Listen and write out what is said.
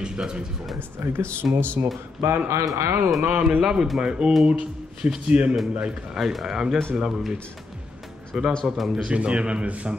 You shoot at 24. I get small, small. But I don't know, now I'm in love with my old 50 mm. Like, I'm just in love with it. So that's what I'm using now. 50 mm is